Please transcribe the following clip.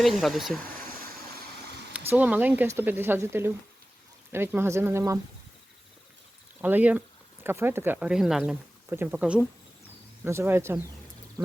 9 градусів. Село маленьке, 150 жителів. Навіть магазину нема. Але є кафе таке оригінальне. Потім покажу. Називається.